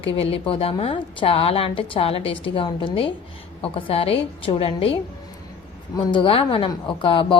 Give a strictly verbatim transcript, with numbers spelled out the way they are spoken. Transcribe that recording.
వెళ్ళిపోదామా? చాలా అంటే చాలా టేస్టీగా ఉంటుంది, ఒకసారి చూడండి. ముందుగా మనం ఒక బౌల్.